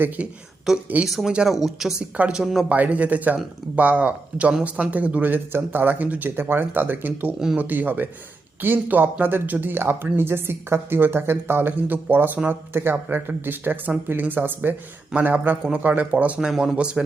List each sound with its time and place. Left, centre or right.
0.2 s speech: centre
0.7 s a woman's voice: centre
1.3 s a woman's voice: centre
2.6 s speech: right
16.5 s a woman's voice: centre